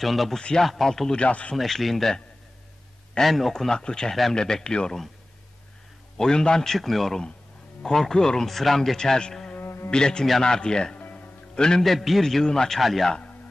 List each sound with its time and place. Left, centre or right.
0.0 s a man's voice: centre
1.1 s a man's voice: left
1.6 s a man's voice: centre
6.1 s a man's voice: centre
9.6 s insect: left
9.8 s a man's voice: centre
11.0 s music: left
11.5 s a man's voice: centre
11.8 s a man's voice: centre